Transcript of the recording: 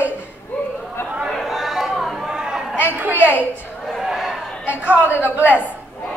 And create and call it a blessing.